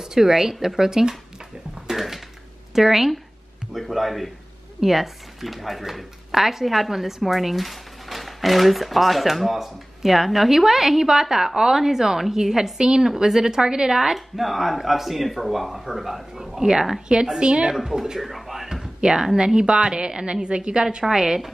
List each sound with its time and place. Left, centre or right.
0.0 s a woman's voice: centre
1.9 s a sound: centre
2.7 s a woman's voice: centre
14.1 s speech: centre
17.1 s a woman's voice: centre
17.7 s a woman's voice: centre
18.9 s a woman's voice: right